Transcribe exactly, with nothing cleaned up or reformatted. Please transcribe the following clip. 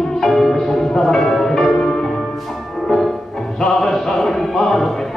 Sabes, hermano, que